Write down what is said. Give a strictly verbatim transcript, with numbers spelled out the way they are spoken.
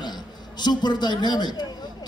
Super dynamic.